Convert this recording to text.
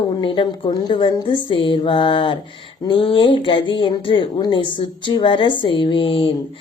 உன்னிடம் கொண்டு வந்து சேர்வார். நீயே கதி என்று உன்னை சுற்றி வர செய்வேன்.